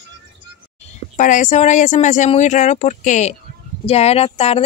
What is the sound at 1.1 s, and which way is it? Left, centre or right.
Speech, left.